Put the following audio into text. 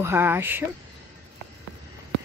Borracha.